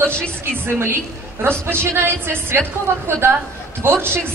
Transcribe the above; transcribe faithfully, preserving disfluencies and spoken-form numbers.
Волочиській землі розпочинається святкова хода творчих.